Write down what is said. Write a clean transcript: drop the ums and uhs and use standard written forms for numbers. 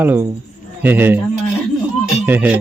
Halo. Hehe. Hehe.